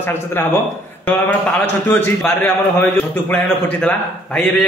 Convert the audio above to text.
7:30 ହବ। ତ ଆମର ପାଳ ଛତୁ ଅଛି ବାରିରେ, ଆମର ଯୋଉ ଛତୁ ପୁଳା ଫୁଟିଥିଲା। ଭାଇ ଏବେ।